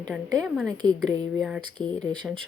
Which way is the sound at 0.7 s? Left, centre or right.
Centre.